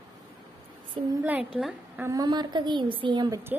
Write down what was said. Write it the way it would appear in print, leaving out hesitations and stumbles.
സിമ്പിളായിട്ടുള്ള അമ്മമാർക്കൊക്കെ യൂസ് ചെയ്യാൻ പറ്റിയ